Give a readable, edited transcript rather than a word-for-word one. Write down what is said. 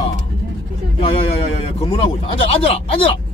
야야야야야, 검문하고 있다. 앉아라, 앉아라, 앉아라.